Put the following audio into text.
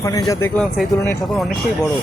ওখানে যা দেখলাম সেই তুলনায় ঠাকুর অনেকটাই বড়।